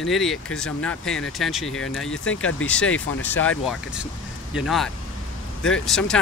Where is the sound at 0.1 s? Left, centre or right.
Centre.